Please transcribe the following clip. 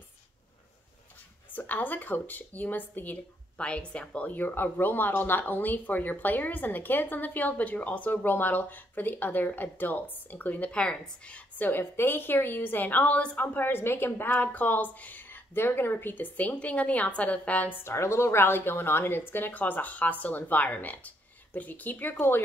So as a coach, you must lead by example. You're a role model not only for your players and the kids on the field, but you're also a role model for the other adults, including the parents. So if they hear you saying, oh, this umpire is making bad calls, they're going to repeat the same thing on the outside of the fence, start a little rally going on, and it's going to cause a hostile environment. But if you keep your cool,